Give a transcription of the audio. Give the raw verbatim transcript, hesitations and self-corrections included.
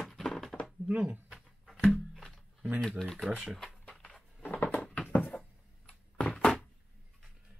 Ну, мені так і краще.